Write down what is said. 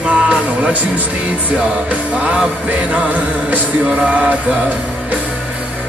Mano la giustizia appena sfiorata.